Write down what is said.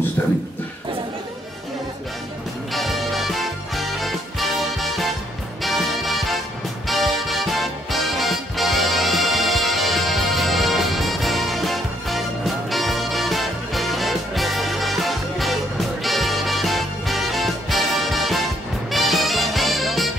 Stelling.